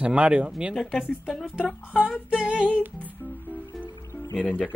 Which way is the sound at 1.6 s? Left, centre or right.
Left.